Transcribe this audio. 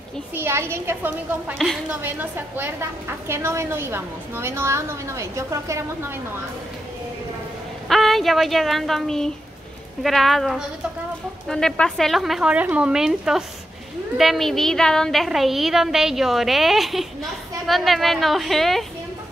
Si alguien que fue mi compañero en noveno se acuerda, ¿a qué noveno íbamos? ¿Noveno A o noveno B? Yo creo que éramos noveno A. Ay, ya voy llegando a mi grado. ¿A dónde tocaba vos? Donde pasé los mejores momentos de mi vida, donde reí, donde lloré, No sé, donde me enojé.